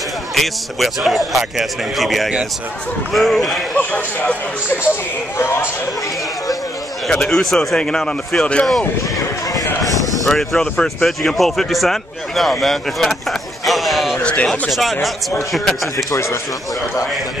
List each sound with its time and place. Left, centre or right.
0.3 s a man's voice: centre
3.7 s speech: centre
5.4 s speech: left
7.1 s a man's voice: centre
10.2 s speech: centre
14.3 s speech: centre
14.7 s a man's voice: centre